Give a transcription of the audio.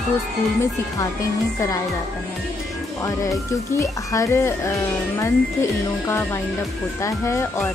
वो स्कूल में सिखाते हैं, कराया जाता है। और क्योंकि हर मंथ इन लोगों का वाइंड अप होता है और।